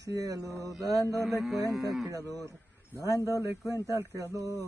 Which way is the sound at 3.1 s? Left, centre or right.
Left.